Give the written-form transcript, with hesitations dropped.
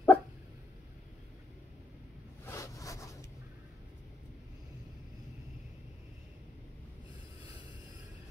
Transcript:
(no speech)